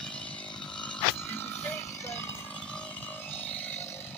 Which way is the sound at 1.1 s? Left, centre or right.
Left.